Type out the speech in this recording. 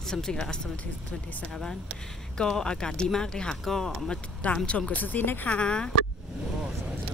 Something like 27 ก็อากาศดีมากเลยค่ะ ก็มาตามชมกับซูซี่นะคะ